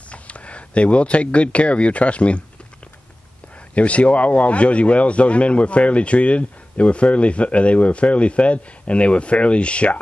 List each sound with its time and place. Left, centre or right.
0.1 s speech: left
3.7 s a man's voice: left